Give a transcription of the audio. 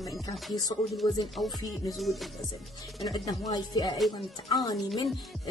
إن كان في صعود الوزن أو في نزول الوزن. يعني عندنا هواي فئة أيضا تعاني من.